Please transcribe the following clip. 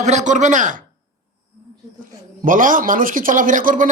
চলাফেরা করবে না? বলো, মানুষ কি চলাফেরা করবে না?